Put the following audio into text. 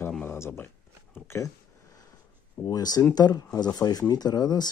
كلام هذا pipe. Okay، و center هذا 5 متر هذا.